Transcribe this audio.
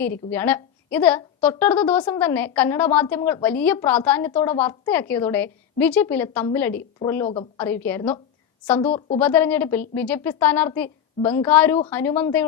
ഇരിക്കുകയാണ്. ഇത് തൊട്ടടുത്ത ദിവസം തന്നെ കന്നഡ മാധ്യമങ്ങൾ വലിയ പ്രാധാന്യത്തോടെ വാർത്തയാക്കിയതോടെ ബിജെപിയിലെ തമ്മിലടി പുറംലോകം അറിയുകയായിരുന്നു. സന്തൂർ ഉപതെരഞ്ഞെടുപ്പിൽ ബിജെപി സ്ഥാനാർത്ഥി ബംഗാരു ഹനുമന്തയുടെ